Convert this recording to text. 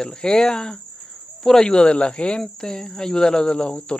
Del GEA, por ayuda de la gente, ayuda de las autoridades.